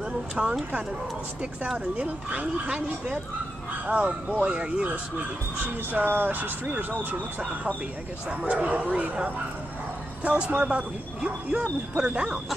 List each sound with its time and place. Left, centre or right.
0.4 s speech: centre
2.0 s speech: right
5.9 s speech: right
8.3 s speech: right
10.2 s speech: right